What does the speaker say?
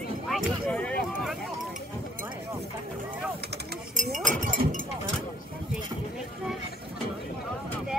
Did you make this?